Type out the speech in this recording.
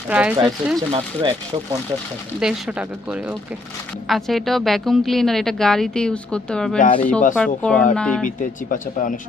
Price হচ্ছে মাত্র 150 টাকা। 150 টাকা করে। ওকে। আচ্ছা, এটাও ভ্যাকুয়াম ক্লিনার, এটা গাড়িতে ইউজ করতে পারবেন, গাড়ি বা সোফার সোফা, কর্নার, টিভিতে চিপা চাপা অনেক।